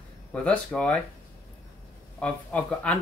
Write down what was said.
With this guy, I've got